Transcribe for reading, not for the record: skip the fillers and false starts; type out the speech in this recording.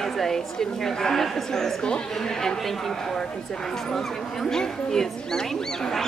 Is a student here at the School, and thank you for considering sponsoring him. He is 9.